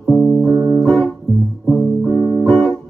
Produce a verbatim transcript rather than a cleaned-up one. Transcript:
(no speech)